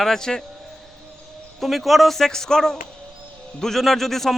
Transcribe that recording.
আছে, তুমি করো, সেক্স করো, দুজনের যদি।